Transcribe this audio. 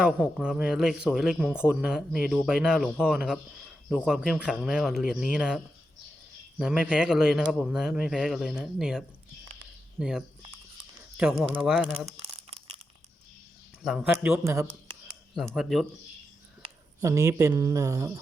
96นะครับเนี่ยเลขสวยเลขมงคลนะฮะนี่ดูใบหน้าหลวงพ่อนะครับ ดูความเข้มขลังนะก่อนเหรียญนี้นะครับ นะไม่แพ้กันเลยนะครับ ผมนะไม่แพ้กันเลยนะนี่ครับ นี่ครับ เจ้าห่วงนวะนะครับ หลังพัดยศนะครับ หลังพัดยศ อันนี้เป็น